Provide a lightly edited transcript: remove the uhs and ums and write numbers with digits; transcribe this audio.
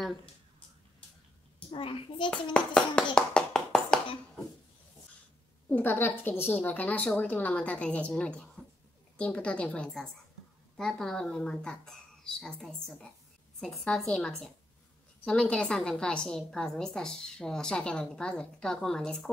Ora, 10 minute și un pic. Super. După practică de 5 borcănașe, ultimul l-am montat în 10 minute. Timpul tot influențează. Dar până la urmă e montat și asta e super. Satisfacția e maxim. Cel mai interesant îmi place puzzle-ul ăsta și așa feluri de puzzle, că tu acum.